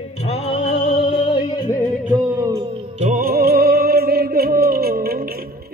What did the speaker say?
आईने को तोड़ दो।